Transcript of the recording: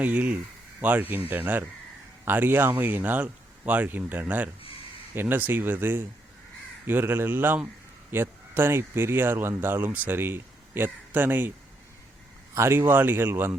வாழ்கின்றனர், அறியாமையினால் வாழ்கின்றனர். என்ன செய்வது? இவர்களெல்லாம் எத்தனை பெரியார் வந்தாலும் சரி, எத்தனை அறிவாளிகள்.